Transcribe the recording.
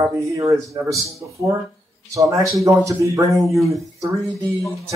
Probably here has never seen before. So I'm actually going to be bringing you 3D.